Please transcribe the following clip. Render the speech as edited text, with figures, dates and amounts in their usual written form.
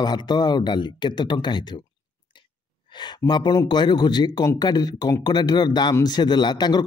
ଭାତ ଆଉ ଡାଲି କେତେ ଟଙ୍କା ହେଇଥିବ? ମୁଁ ଆପଣଙ୍କୁ କହି ରଖୁଛି, କଙ୍କଡ଼ାଟିର ଦାମ ସେ ଦେଲା ତାଙ୍କର।